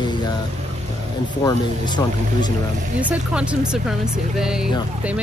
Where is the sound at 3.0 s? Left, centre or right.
Centre.